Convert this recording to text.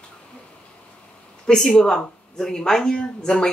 Спасибо вам за внимание, за мои.